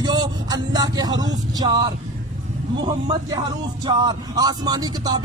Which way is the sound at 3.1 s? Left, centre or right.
Centre.